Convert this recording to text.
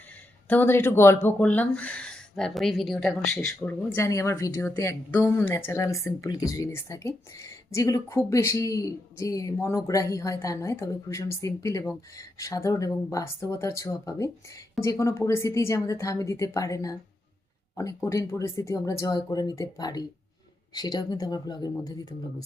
তোমাদের একটু গল্প করলাম, তারপরে এই ভিডিওটা এখন শেষ করব। জানি আমার ভিডিওতে একদম ন্যাচারাল সিম্পল কিছু জিনিস থাকে, যেগুলো খুব বেশি যে মনোগ্রাহী হয় তা নয়, তবে ভীষণ সিম্পল এবং সাধারণ এবং বাস্তবতার ছোঁয়া পাবে। যে কোনো পরিস্থিতি যে আমাদের থামিয়ে দিতে পারে না, অনেক কঠিন পরিস্থিতি আমরা জয় করে নিতে পারি, সেটাও কিন্তু আমার ব্লগের মধ্যে দিয়ে তোমরা বুঝতে।